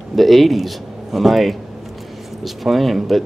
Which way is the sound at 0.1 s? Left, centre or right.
Centre.